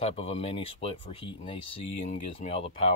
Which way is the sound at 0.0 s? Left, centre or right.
Left.